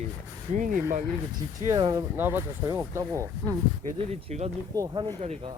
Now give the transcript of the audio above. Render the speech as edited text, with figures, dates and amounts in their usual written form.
주인이 막 이렇게 지치해 놔봤자 소용없다고. 응. 애들이 지가 눕고 하는 자리가.